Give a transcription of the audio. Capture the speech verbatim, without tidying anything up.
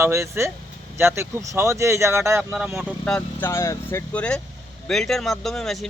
হয়েছে, যাতে খুব সহজে এই জায়গাটায় আপনারা মোটরটা সেট করে বেল্টের মাধ্যমে মেশিন।